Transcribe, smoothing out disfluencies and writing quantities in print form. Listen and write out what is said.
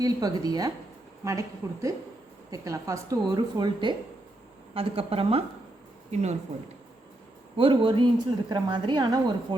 கீழ்ப்பகுதியை மடக்கி கொடுத்து தைக்கலாம். ஃபஸ்ட்டு ஒரு ஃபோல்ட்டு, அதுக்கப்புறமா இன்னொரு ஃபோல்ட்டு. ஒரு இன்ச்சில் இருக்கிற மாதிரி, ஆனால் ஒரு ஃபோல்ட்.